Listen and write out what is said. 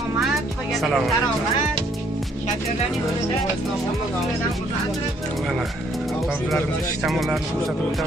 Omad, Salom. Daromad, shofyorlarning yo'lida. Mana avtobuslarimiz ichki tomonlarini ko'rsatib o'tamiz.